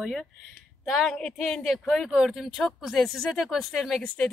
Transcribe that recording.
Dağın eteğinde köy gördüm. Çok güzel. Size de göstermek istedim.